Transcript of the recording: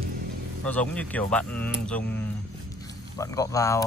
Nó giống như kiểu bạn gọi vào.